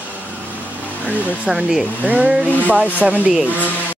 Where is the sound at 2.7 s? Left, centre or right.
Right.